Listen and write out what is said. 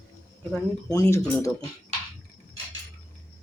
এবার আমি পনিরগুলো দেবো।